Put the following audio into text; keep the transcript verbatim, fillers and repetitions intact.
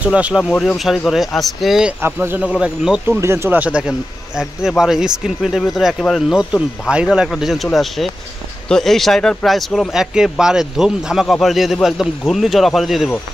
চলে আসলাম মরিয়ম শাড়ি করে। আজকে আপনার জন্য এক নতুন ডিজাইন চলে আসে, দেখেন একেবারে স্ক্রিন প্রিন্টের ভিতরে একেবারে নতুন ভাইরাল একটা ডিজাইন চলে আসছে। তো এই শাড়িটার প্রাইস করলাম একেবারে ধুম ধামাকা অফার দিয়ে দেবো, একদম ঘূর্ণিঝড় অফার দিয়ে দেবো।